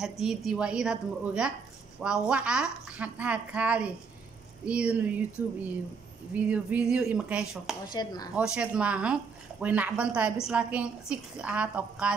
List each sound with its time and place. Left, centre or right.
0.0 s speech: centre
6.3 s speech: centre
7.9 s speech: centre
8.4 s speech: centre